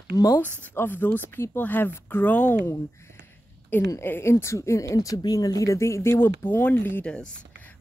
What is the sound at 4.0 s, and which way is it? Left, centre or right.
Speech, left.